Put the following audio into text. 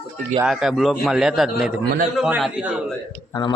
આ કાંઈ બ્લોગમાં લેતા જ નથી, મને જ ફોન આપી દે. અને.